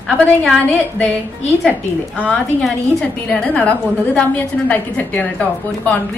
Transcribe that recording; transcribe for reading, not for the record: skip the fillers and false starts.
അപ്പൊ ദേ ഞാന് ഈ ചട്ടിയിൽ ആദ്യം ഞാൻ ഈ ചട്ടിയിലാണ് നടാൻ പോകുന്നത്. ഇത് അമ്മ അച്ഛനുണ്ടാക്കിയ ചട്ടിയാണ് കേട്ടോ. അപ്പൊ ഒരു കോൺക്രീറ്റ്